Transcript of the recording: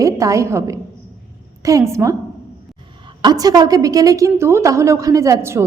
তাই হবে। Thanks মা। আচ্ছা, কালকে বিকেলে কিন্তু তাহলে ওখানে যাচ্ছ।